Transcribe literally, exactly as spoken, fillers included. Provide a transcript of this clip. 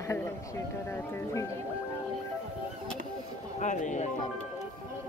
Shooter అవుతుంది. అరే.